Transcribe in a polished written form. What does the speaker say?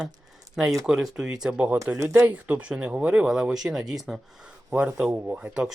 Нею користується багато людей, хто б що не говорив, але вощина дійсно варта уваги. Так.